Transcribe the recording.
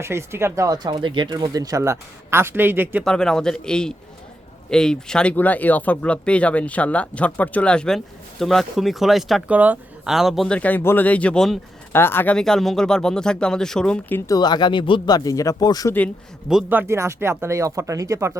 সেই স্টিকার দেওয়া আছে আমাদের গেটের মধ্যে, ইনশাল্লাহ আসলেই দেখতে পারবেন আমাদের এই শাড়িগুলা, এই অফারগুলো পেয়ে যাবেন ইনশাল্লাহ। ঝটপট চলে আসবেন। তোমরা খুবই খোলা স্টার্ট করো। আর আমার বোনদেরকে আমি বলে দিই যে বোন, আগামীকাল মঙ্গলবার বন্ধ থাকবে আমাদের শোরুম, কিন্তু আগামী বুধবার দিন, যেটা পরশু দিন, বুধবার দিন আসলে আপনারা এই অফারটা নিতে পারতেছেন।